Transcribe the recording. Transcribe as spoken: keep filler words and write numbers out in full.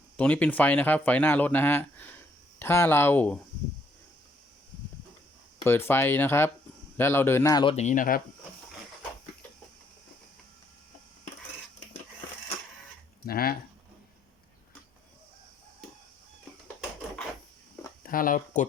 ตรงนี้เป็นไฟนะครับ ไฟหน้ารถนะฮะ ถ้าเรา เปิดไฟนะครับ แล้วเราเดินหน้ารถอย่างนี้นะครับ นะฮะ ถ้าเรากด